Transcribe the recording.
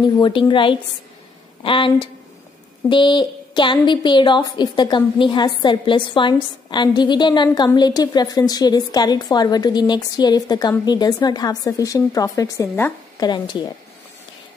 Voting rights, and they can be paid off if the company has surplus funds, and dividend on cumulative preference share is carried forward to the next year if the company does not have sufficient profits in the current year.